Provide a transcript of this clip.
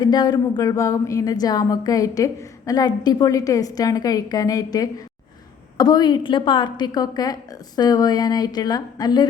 അതിന്റെ ആ ഒരു മുകൾ ഭാഗം ഇങ്ങനെ ജാമൊക്കെ ആയിട്ട് നല്ല അടിപൊളി ടേസ്റ്റാണ് കഴിക്കാനായിട്ട്. അപ്പോൾ വീട്ടിൽ പാർട്ടിക്കൊക്കെ സെർവ് ചെയ്യാനായിട്ടുള്ള നല്ലൊരു